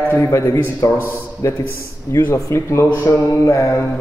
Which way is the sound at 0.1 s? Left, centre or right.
Left.